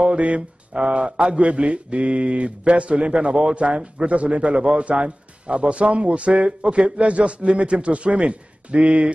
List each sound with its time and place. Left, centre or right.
0.0 s speech: right